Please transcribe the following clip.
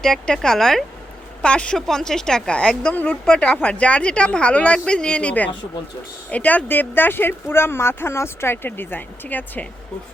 এটা একটা কালার, 550 টাকা, একদম লুটপাট অফার। যার যেটা ভালো লাগবে নিয়ে নেবেন। 550। এটা দেবদাসের পুরা মাথা নষ্ট একটা ডিজাইন, ঠিক আছে? খুব।